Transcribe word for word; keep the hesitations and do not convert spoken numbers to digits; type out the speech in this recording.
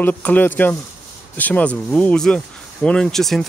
Qilayotgan ish emas bu. Bu o'zi o'ninchi sentyabr.